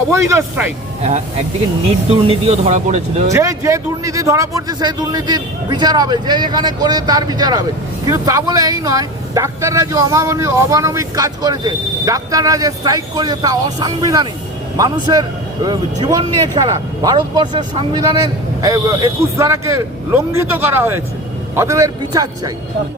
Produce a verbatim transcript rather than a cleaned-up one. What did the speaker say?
অবৈধ স্ট্রাইক। আহ, একদিকে নিট দুর্নীতিও ধরা পড়েছিল। যে যে দুর্নীতি ধরা পড়ছে সেই দুর্নীতির বিচার হবে, যে যেখানে করে তার বিচার হবে। কিন্তু তা বলে এই নয় ডাক্তাররা যে অমানবিক অমানবিক কাজ করেছে, ডাক্তাররা যে স্ট্রাইক করেছে তা অসাংবিধানিক, মানুষের আহ, জীবন নিয়ে খেলা। ভারতবর্ষের সংবিধানের একুশ ধারাকে লঙ্ঘিত করা হয়েছে, অতএব এর বিচার চাই।